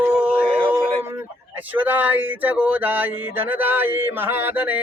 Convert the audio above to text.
ఓం అశ్వదాయి చ గోదాయి ధనదాయి మహాధనే.